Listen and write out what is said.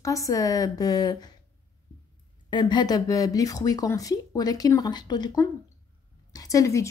قاس بهذا ب les fruits confits، ولكن ما غنحطو لكم حتى الفيديو.